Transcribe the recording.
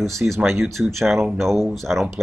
Who sees my YouTube channel knows I don't play.